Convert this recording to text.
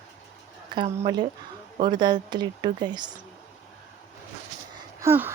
കമ്മൽ ഒരു തരത്തിലിട്ടു ഗൈസ്.